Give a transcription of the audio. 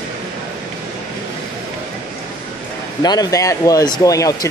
None of that was going out to